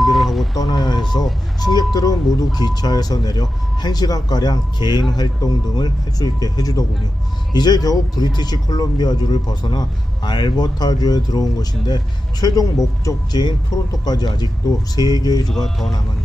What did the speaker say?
준비를 하고 떠나야 해서 승객들은 모두 기차에서 내려 1시간가량 개인 활동 등을 할 수 있게 해주더군요. 이제 겨우 브리티시 콜롬비아주를 벗어나 알버타주에 들어온 것인데 최종 목적지인 토론토까지 아직도 3개의 주가 더 남았네요.